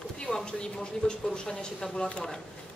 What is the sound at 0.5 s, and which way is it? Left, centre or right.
Speech, centre.